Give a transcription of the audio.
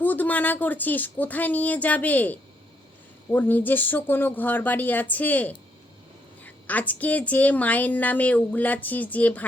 খুদ মানা করছিস, কোথায় নিয়ে যাবে? ওর নিজস্ব কোনো ঘর বাড়ি আছে? আজকে যে মায়ের নামে উগলাচ্ছিস, যে ভাই।